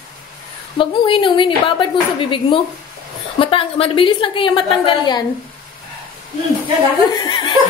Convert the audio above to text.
Wag mong inumin, ibabad mo sa bibig mo. Mabilis lang kaya matanggal yan. Yan.